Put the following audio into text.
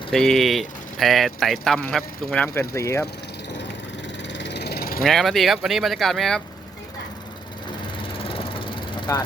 ที่แพไต่ตั้มครับตรงแม่น้ำเขื่อนศรีครับ เป็นไงครับนาตีครับวันนี้บรรยากาศเป็นไงครับ อากาศ